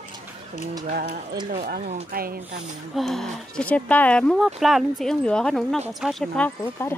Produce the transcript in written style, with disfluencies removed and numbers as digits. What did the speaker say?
Chế pla mua pla luôn chị ông vừa nó có cho chế pla của pla.